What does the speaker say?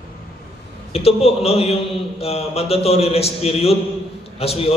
Ito po, no, yung mandatory rest period, as we